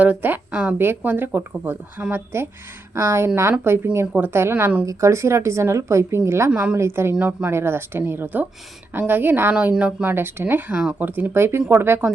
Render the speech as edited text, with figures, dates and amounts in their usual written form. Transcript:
ಬರುತ್ತೆ. ಬೇಕು ಅಂದರೆ ಕೊಟ್ಕೋಬೋದು. ಮತ್ತು ನಾನು ಪೈಪಿಂಗ್ ಏನು ಕೊಡ್ತಾಯಿಲ್ಲ. ನನಗೆ ಕಳಿಸಿರೋ ಡಿಸೈನಲ್ಲಿ ಪೈಪಿಂಗ್ ಇಲ್ಲ, ಮಾಮೂಲಿ ಈ ಥರ ಇನ್ನೌಟ್ ಮಾಡಿರೋದು ಅಷ್ಟೇ ಇರೋದು. ಹಂಗಾಗಿ ನಾನು ಇನ್ನೌಟ್ ಮಾಡಿ ಅಷ್ಟೇ ಕೊಡ್ತೀನಿ. ಪೈಪಿಂಗ್ ಕೊಡಬೇಕು.